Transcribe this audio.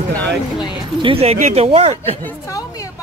No, I'm playing. You said get to work. They just told me about.